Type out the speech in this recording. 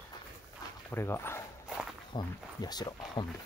これが本社、本殿。